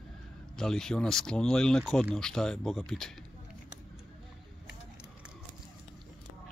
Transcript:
Da li ih je ona sklonila ili neko odneo, šta je, Boga pitaj.